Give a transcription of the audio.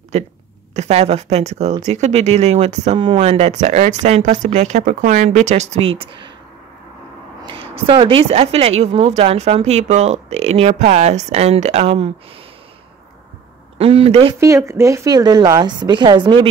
The Five of Pentacles. You could be dealing with someone that's an earth sign, possibly a Capricorn, bittersweet. So this, I feel like you've moved on from people in your past, and they feel the loss because maybe